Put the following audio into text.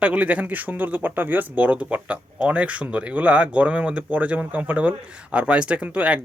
দুপাট্টাগুলি দেখেন কি সুন্দর দুপাট্টা ভিউয়ার্স, বড় দুপাট্টা, অনেক সুন্দর। এগুলা গরমের মধ্যে পরে যেমন কমফোর্টেবল, আর প্রাইসটা কিন্তু।